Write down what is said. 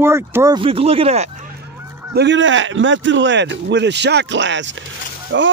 Worked perfect. Look at that. Look at that. Methyled with a shot glass. Oh.